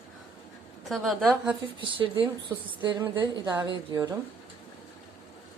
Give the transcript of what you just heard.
Tavada hafif pişirdiğim sosislerimi de ilave ediyorum.